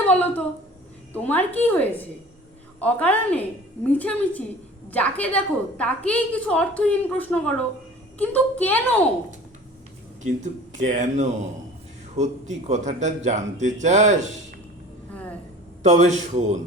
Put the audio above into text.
বলো তো, তোমার কি হয়েছে? অকারণে মিছামিছি যাকে দেখো তাকেই কিছু অর্থহীন প্রশ্ন করো, কিন্তু কেন? কিন্তু কেন? সত্যি কথাটা জানতে চাস? হ্যাঁ। তবে শোন।